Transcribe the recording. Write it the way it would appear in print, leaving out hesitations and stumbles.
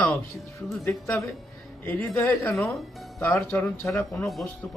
শুধু দেখতে হবে এই হৃদয়ে যেন তার চরণ ছাড়া কোনো বস্তু।